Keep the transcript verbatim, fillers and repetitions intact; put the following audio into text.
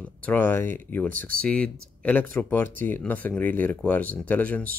Try, you will succeed. Electro Party, nothing really requires intelligence.